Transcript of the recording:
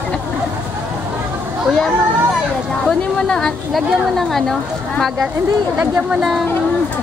Kuya, kunin mo ng, lagyan mo ng ano, hindi, lagyan mo ng.